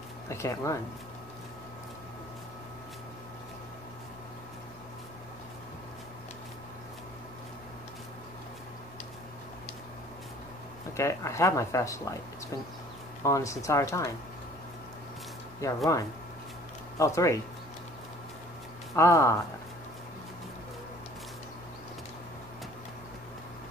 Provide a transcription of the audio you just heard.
I can't run. Okay, I have my flashlight. It's been on this entire time. Yeah, run. L3. Ah.